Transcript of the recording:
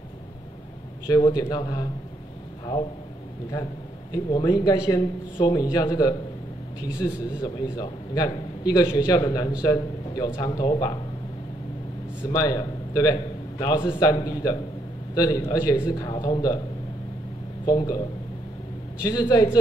所以我点到它，好，你看，我们应该先说明一下这个提示词是什么意思哦。你看，一个学校的男生有长头发，smile，对不对？然后是3D 的，这里而且是卡通的风格。其实在这。